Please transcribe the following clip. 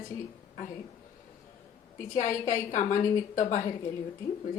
आहे. तिची आई काही कामानिमित्त बाहेर गेली होती, म्हणजे.